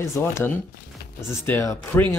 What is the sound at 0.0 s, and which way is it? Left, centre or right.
Speech, centre.